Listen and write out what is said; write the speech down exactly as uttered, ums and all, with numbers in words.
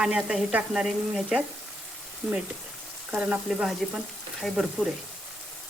आणि आता हे टाकणार आहे मी ह्याच्यात मीठ, कारण आपली भाजी पण हाय भरपूर आहे.